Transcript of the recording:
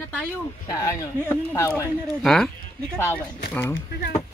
Na tayo. Sa ano? Pawan. Ha? Pawan. Ah.